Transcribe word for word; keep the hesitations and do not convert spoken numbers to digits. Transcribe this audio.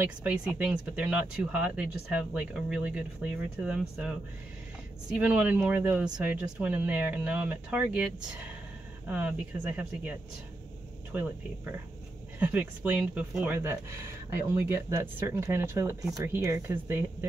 Like spicy things, but they're not too hot. They just have like a really good flavor to them. So Steven wanted more of those, so I just went in there, and now I'm at Target uh, because I have to get toilet paper. I've explained before that I only get that certain kind of toilet paper here because they,